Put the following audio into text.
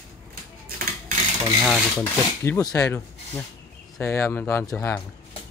Còn hàng thì còn chật kín một xe luôn nhé. Xe em toàn chở hàng.